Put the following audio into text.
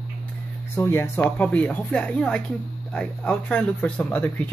So yeah, so I'll probably, hopefully, you know, I'll try and look for some other creatures.